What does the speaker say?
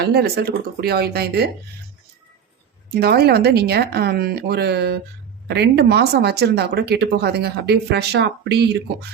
நல்ல ரிசல்ட் கொடுக்கக்கூடிய ஆயில் தான் இது. இந்த ஆயிலை வந்து நீங்கள் ஒரு 2 மாதம் வச்சுருந்தா கூட கெட்டு போகாதுங்க. அப்படியே ஃப்ரெஷ்ஷாக அப்படியே இருக்கும்.